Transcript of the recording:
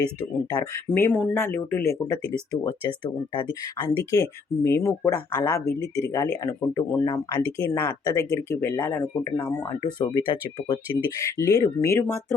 వేస్తూ ఉంటారు. మేము ఉన్న లోటు లేకుండా తెలుస్తూ వచ్చేస్తూ ఉంటుంది. అందుకే మేము కూడా అలా వెళ్ళి తిరగాలి అనుకుంటూ ఉన్నాం. అందుకే నా అత్త దగ్గరికి వెళ్ళాలనుకుంటున్నాము అంటూ శోభిత చెప్పుకొచ్చింది. లేరు మీరు మాత్రం.